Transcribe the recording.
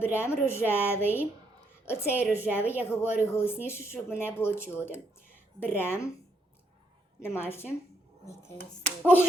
Беремо рожевий. Оцей рожевий, я говорю голосніше, щоб мене було чути. Берем. Намащуємо. Ой.